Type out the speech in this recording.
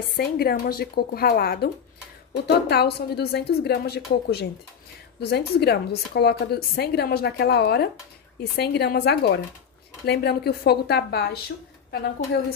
100 gramas de coco ralado. O total são de 200 gramas de coco, gente. 200 gramas. Você coloca 100 gramas naquela hora e 100 gramas agora. Lembrando que o fogo tá baixo, pra não correr o risco.